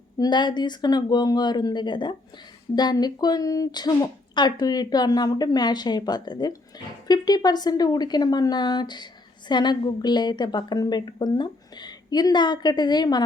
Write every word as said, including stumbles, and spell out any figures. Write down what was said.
ఇందాక తీసుకున్న గోంగూర ఉంది కదా, దాన్ని కొంచెము అటు ఇటు అన్నామంటే మ్యాష్ అయిపోతుంది. ఫిఫ్టీ పర్సెంట్ ఉడికిన మన శనగ గుగ్గులు అయితే పక్కన పెట్టుకుందాం. ఇందాకటిది మనం.